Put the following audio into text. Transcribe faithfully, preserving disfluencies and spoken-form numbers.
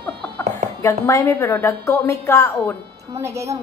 Gagmay mi pero dagko mi kaon. Mo na gayon.